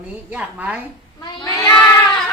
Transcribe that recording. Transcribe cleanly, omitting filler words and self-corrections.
นี้ยากไหม ไม่ยาก.